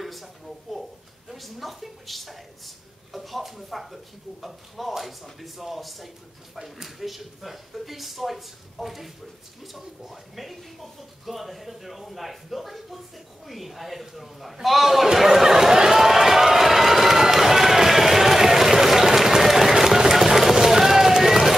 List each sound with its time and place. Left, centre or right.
0.0 s a sound: centre
1.3 s a woman's voice: centre
15.1 s run: centre